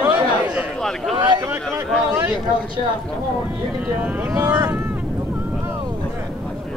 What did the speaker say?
Come on, come on, come on, come on. Another chance. Come on, you can do it. One more.